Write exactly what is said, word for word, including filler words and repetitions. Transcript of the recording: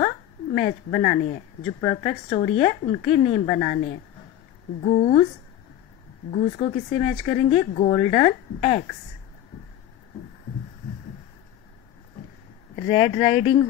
Match बनाने हैं, जो परफेक्ट स्टोरी है उनके नेम बनाने हैं। गूज, गूज को किससे मैच करेंगे? Golden eggs. Red Riding.